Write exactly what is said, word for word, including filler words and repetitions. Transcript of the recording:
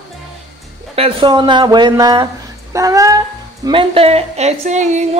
Persona buena, nada, mente es igual.